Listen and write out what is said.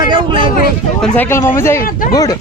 કેવું લાગ્યું? તને સાયકલમાં મજા આવી? ગુડ.